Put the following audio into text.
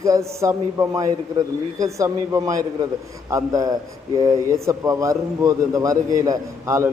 சமீபமாக இருக்கிறது, மிக சமீபமாக இருக்கிறது. அந்த ஏசப்பா வரும்போது இந்த வருகையில்.